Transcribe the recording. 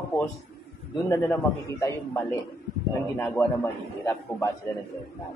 Tapos, doon na nila makikita yung mali ng ginagawa ng mahihirap kung bakit sila nagreklamo.